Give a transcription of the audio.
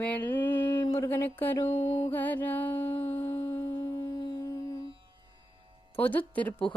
முருகனுக்கரோகரா. பொது திருப்புகழ்.